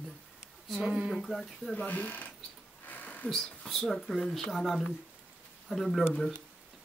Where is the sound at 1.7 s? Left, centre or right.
Left.